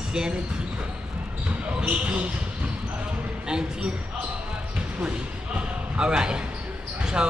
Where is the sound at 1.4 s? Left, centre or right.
Right.